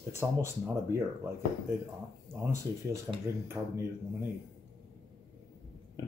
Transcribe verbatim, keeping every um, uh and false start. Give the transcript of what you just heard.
It's almost not a beer. Like it, it honestly feels like I'm drinking carbonated lemonade.